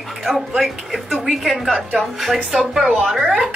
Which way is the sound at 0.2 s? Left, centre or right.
Centre.